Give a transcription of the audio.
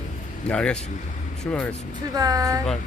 네, 알겠습니다. 출발하겠습니다. 출발. 출발.